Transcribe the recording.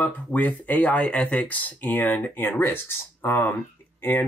Up with AI ethics and risks. And